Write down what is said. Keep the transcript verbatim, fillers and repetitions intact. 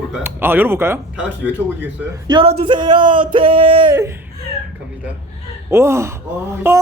볼까요? 아, 열어볼까요? 다 같이 외쳐보시겠어요? 열어주세요, 호텔. 갑니다. 와. 와.